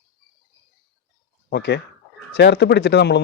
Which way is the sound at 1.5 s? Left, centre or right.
Left.